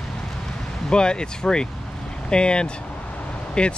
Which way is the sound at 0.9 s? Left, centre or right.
Left.